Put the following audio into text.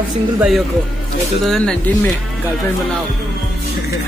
Single भाइयों को 2019 में गर्लफ्रेंड बनाओ।